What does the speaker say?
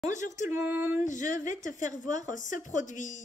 Bonjour tout le monde, je vais te faire voir ce produit.